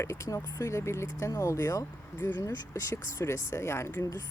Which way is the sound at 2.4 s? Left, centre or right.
Left.